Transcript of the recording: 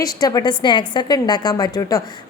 ഇഷ്ടപ്പെട്ട സ്നാക്സൊക്കെ ഉണ്ടാക്കാൻ പറ്റും കേട്ടോ.